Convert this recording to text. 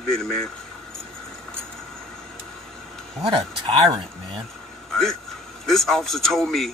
Business, man. What a tyrant, man. This officer told me.